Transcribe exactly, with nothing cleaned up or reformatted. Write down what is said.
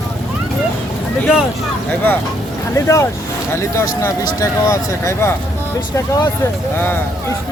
খালি দশ। খাইবা? খালি দশ। খালি দশ না, বিশ টাকাও আছে, খাইবা? বিশ টাকাও আছে। হ্যাঁ। বিশ।